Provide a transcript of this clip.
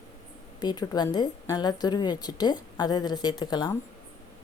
Beetroot வந்து நல்லா துருவி வச்சுட்டு அதை இதில் சேர்த்துக்கலாம்.